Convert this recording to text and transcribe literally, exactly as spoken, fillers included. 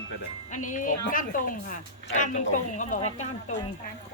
อันนี้ก้านตรงค่ะ ก้านมันตรงเขาบอกว่าก้านตรง